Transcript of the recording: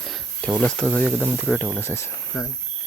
ठेवलंस तर एकदम तिकडे ठेवलंस आहेस. काय?